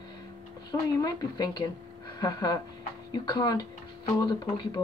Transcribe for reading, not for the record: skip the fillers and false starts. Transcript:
So you might be thinking, haha, you can't throw the Pokeball.